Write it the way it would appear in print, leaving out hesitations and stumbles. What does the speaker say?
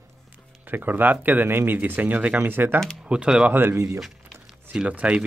Recordad que tenéis mis diseños de camiseta justo debajo del vídeo. Si lo estáis